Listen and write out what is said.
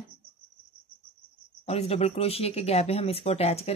और इस double crochet के गैप में हम इसको अटैच करें।